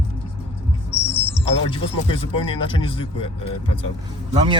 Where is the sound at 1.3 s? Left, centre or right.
Centre.